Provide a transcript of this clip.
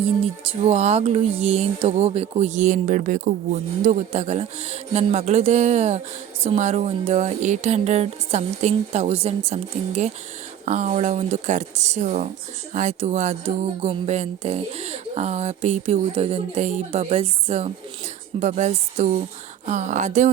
ನಿಜವಾಗ್ಲೂ ಏನು ತೊಗೋಬೇಕು, ಏನು ಬಿಡಬೇಕು ಒಂದು ಗೊತ್ತಾಗಲ್ಲ. ನನ್ನ ಮಗಳದೇ ಸುಮಾರು ಒಂದು 800 ಸಮಥಿಂಗ್, 1000 ಸಮಥಿಂಗ್ಗೆ ಅವಳ ಒಂದು ಖರ್ಚು ಆಯಿತು. ಅದು ಗೊಂಬೆ ಅಂತೆ, ಪೀಪಿ ಊದೋದಂತೆ, ಈ ಬಬಲ್ಸ್ದು ಅದೇ.